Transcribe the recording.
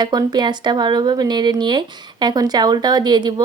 এখন পেঁয়াজটা ভালোভাবে নেড়ে নিয়ে এখন চাউলটাও দিয়ে দিব।